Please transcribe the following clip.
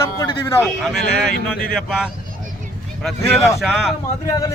ನಂಬ್ಕೊಂಡಿದೀವಿ ನಾವು. ಆಮೇಲೆ ಇನ್ನೊಂದಿದೆಯಪ್ಪ, ಪ್ರತಿ ವರ್ಷ.